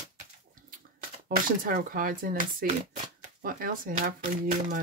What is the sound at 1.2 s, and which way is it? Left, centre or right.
Speech, right.